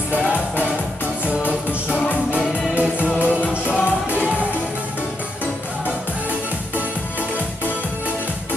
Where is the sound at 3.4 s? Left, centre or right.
Left.